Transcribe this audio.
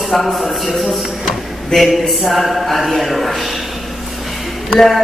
Estamos ansiosos de empezar a dialogar. La